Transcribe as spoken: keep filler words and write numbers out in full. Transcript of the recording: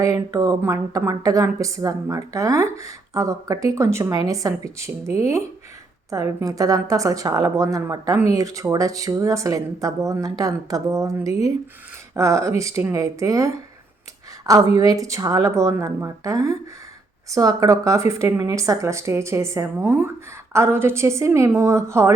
ఏంటో మంట మంటగా అనిపిస్తుంది అనమాట. అదొక్కటి కొంచెం మైనస్ అనిపించింది. మిగతాదంతా అసలు చాలా బాగుందనమాట. మీరు చూడొచ్చు, అసలు ఎంత బాగుందంటే అంత బాగుంది విజిటింగ్ అయితే. ఆ వ్యూ అయితే చాలా బాగుందనమాట. సో అక్కడ ఒక ఫిఫ్టీన్ మినిట్స్ అట్లా స్టే చేసాము. ఆ రోజు వచ్చేసి మేము హాలిడే.